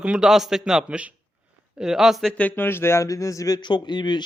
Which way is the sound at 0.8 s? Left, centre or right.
Right.